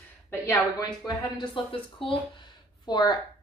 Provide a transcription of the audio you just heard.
But yeah, we're going to go ahead and just let this cool for